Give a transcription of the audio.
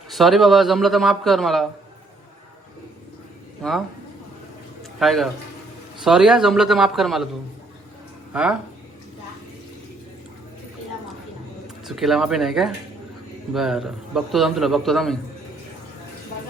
Sorry बाबा, जमलं तर माफ कर मला. हां, काय ग? सॉरी हा, जमलं तर माफ कर मला तू. हा, चुकीला माफी नाही काय? बरं, बघतो जाम तुला, बघतो जा मी.